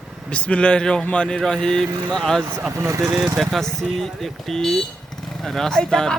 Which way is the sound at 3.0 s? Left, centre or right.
Centre.